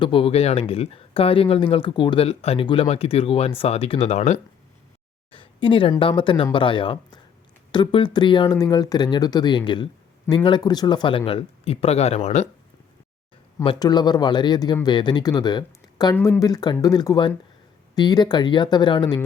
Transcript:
പോവുകയാണെങ്കിൽ കാര്യങ്ങൾ നിങ്ങൾക്ക് കൂടുതൽ അനുകൂലമാക്കി തീർക്കുവാൻ സാധിക്കുന്നതാണ്. ഇനി രണ്ടാമത്തെ നമ്പറായ 333 ആണ് നിങ്ങൾ തിരഞ്ഞെടുത്തത് എങ്കിൽ നിങ്ങളെക്കുറിച്ചുള്ള ഫലങ്ങൾ ഇപ്രകാരമാണ്. മറ്റുള്ളവർ വളരെയധികം വേദനിക്കുന്നത് കൺമുൻപിൽ കണ്ടു നിൽക്കുവാൻ തീരെ കഴിയാത്തവരാണ് നിങ്ങൾ.